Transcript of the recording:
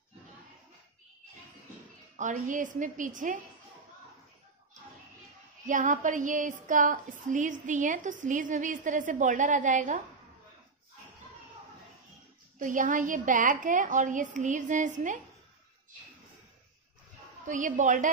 और ये इसमें पीछे यहाँ पर ये इसका स्लीव्स दी हैं, तो स्लीव्स में भी इस तरह से बॉर्डर आ जाएगा। तो यहाँ ये बैक है और ये स्लीव्स हैं इसमें। तो ये बॉर्डर।